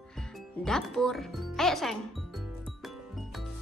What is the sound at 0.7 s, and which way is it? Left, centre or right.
Speech, centre.